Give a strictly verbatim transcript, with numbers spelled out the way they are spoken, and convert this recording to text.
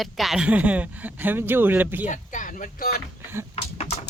จัดการ ให้มันอยู่ระเบียบ จัดการมันก่อน